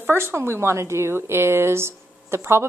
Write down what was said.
The first one we want to do is the probability.